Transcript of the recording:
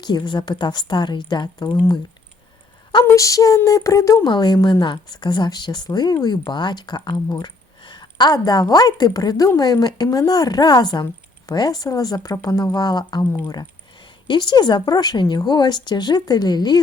Запитав старий дятел Мир. А ми ще не придумали імена, сказав щасливий батько Амур. А давайте придумаємо імена разом, весело запропонувала Амура. І всі запрошені гості, жителі лісу.